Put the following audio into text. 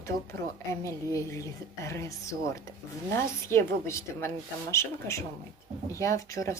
То про Емілі Резорт. В нас є, вибачте, в мене там машинка шумить. Я вчора.